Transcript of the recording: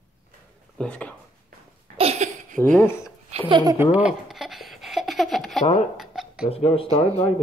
Let's go. Let's go and draw. Start. Let's go start like.